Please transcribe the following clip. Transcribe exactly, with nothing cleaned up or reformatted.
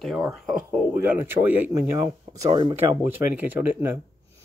They are. Oh, we got a Troy Aikman, y'all. I'm sorry, I'm a Cowboys fan in case y'all didn't know.